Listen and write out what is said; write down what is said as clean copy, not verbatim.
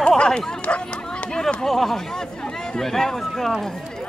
Boy. Get a boy. Ready. That was good.